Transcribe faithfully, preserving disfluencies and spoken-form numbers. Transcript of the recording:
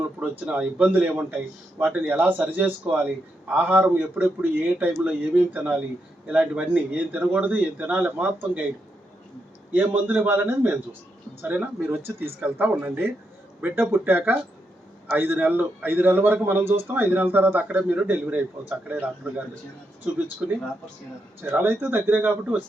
ఇప్పుడు వచ్చిన ఇబ్బందులు ఏముంటాయి, వాటిని ఎలా సరిచేసుకోవాలి, ఆహారం ఎప్పుడెప్పుడు ఏ టైంలో ఏమేమి తినాలి, ఇలాంటివన్నీ ఏం తినకూడదు, ఏం తినాలి, మొత్తం గైడ్, ఏ మందులు ఇవ్వాలనేది మేము చూస్తాం. సరేనా? మీరు వచ్చి తీసుకెళ్తా ఉండండి. బిడ్డ పుట్టాక ఐదు నెలలు ఐదు నెలల వరకు మనం చూస్తాం. ఐదు నెలల తర్వాత అక్కడే మీరు డెలివరీ అయిపోవచ్చు. అక్కడే డాక్టర్ గారు చూపించుకుని, చీరాలు అయితే దగ్గరే కాబట్టి వచ్చి.